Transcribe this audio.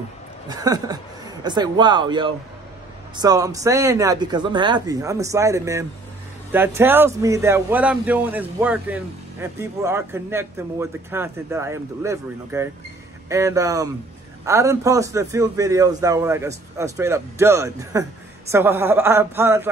It's like, wow, yo. So I'm saying that because I'm happy. I'm excited, man. That tells me that what I'm doing is working and people are connecting with the content that I am delivering, okay? And I done posted a few videos that were like a straight up dud. So I apologize.